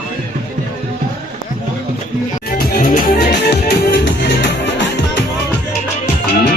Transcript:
(no speech)